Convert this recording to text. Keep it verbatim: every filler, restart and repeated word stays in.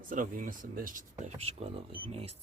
Zrobimy sobie jeszcze tutaj w przykładowych miejscach.